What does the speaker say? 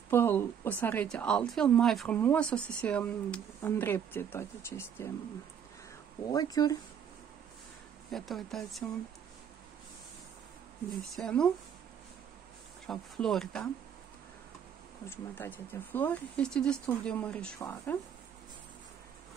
Spăl, o să arate altfel, mai frumos, o să se îndrepte toate aceste ochiuri. Iată, uitați-vă desenul. Așa, flori, da? Cu jumătate de flori. Este destul de mărișoară.